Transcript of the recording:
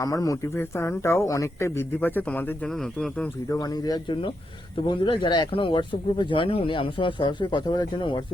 আমার মোটিভেশনটাও অনেকটাই বৃদ্ধি পাচ্ছে তোমাদের জন্য নতুন নতুন ভিডিও বানিয়ে দেওয়ার জন্য। তো বন্ধুরা, যারা এখনও হোয়াটসঅ্যাপ গ্রুপে জয়েন হওনি, আমার সঙ্গে সরাসরি কথা বলার জন্য হোয়াটসঅ্যাপ।